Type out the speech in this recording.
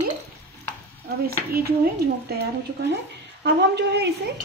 अब ये जो है झोंक तैयार हो चुका है। अब हम जो है इसे